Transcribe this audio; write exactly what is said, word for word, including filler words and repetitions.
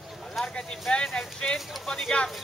Allargati bene al centro, un po' di gambe.